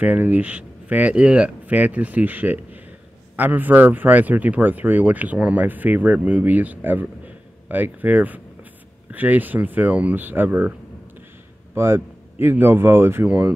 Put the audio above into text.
Fantasy shit. I prefer Friday the 13th Part 3, which is one of my favorite movies ever. Like, favorite Jason films ever. But you can go vote if you want.